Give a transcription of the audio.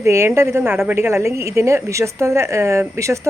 വേണ്ട വിധ നടപടികൾ അല്ലെങ്കിൽ ഇതിന് വിശ്വസ്ത.